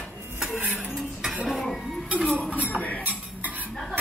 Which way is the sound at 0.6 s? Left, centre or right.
Right.